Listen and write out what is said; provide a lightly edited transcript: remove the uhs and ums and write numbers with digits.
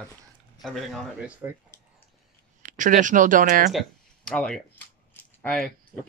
Everything on it, basically. Traditional donair. It's good. I like it. I